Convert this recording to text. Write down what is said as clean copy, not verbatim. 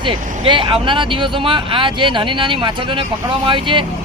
છે કે આવનારા દિવસોમાં આ જે નાની નાની માછલીઓને પકડવામાં આવી છે.